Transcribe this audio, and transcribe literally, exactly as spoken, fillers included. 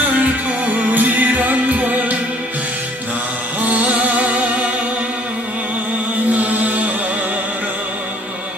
슬픔이란 걸 나.